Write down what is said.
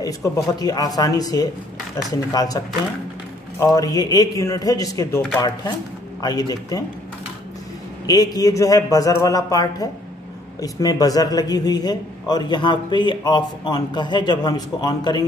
इसको बहुत ही आसानी से ऐसे निकाल सकते हैं। और ये एक यूनिट है जिसके दो पार्ट हैं। आइए देखते हैं। एक ये जो है बज़र वाला पार्ट है, इसमें बज़र लगी हुई है और यहाँ पे ये ऑफ ऑन का है। जब हम इसको ऑन करेंगे।